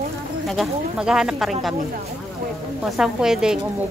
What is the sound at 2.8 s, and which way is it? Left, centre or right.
Speech, centre.